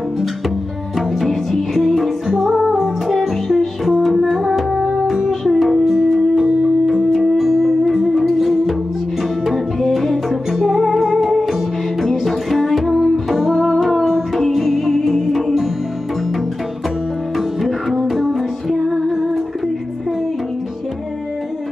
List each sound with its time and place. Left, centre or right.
0.9 s music: centre
2.2 s music: centre
7.1 s music: centre
9.9 s music: centre
13.8 s music: centre
17.4 s music: centre